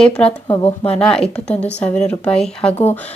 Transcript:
ಪ್ರಥಮ ಬಹುಮಾನ 21,000 ರೂಪಾಯಿ ಹಾಗೂ.